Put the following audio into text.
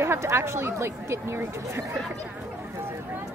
They have to actually, like, get near each other.